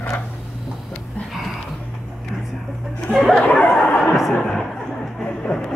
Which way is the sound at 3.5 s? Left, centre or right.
Left.